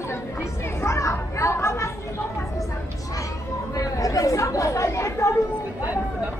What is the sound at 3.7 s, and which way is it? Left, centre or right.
Chatter, left.